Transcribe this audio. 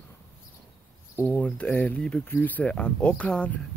Und liebe Grüße an Okan.